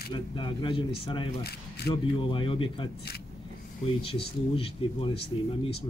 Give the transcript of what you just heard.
Da građani Sarajeva dobiju ovaj objekat koji će služiti bolesnima. Mi smo